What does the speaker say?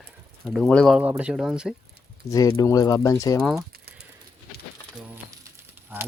ડુંગળીવાળું આપણે છેડવાનું છે, જે ડુંગળી વાવવાની છે એમાં. તો હાલ.